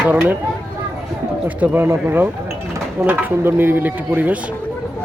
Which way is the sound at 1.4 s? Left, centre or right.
Right.